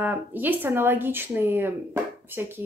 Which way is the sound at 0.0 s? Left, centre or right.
Right.